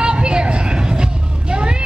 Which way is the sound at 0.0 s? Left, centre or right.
Right.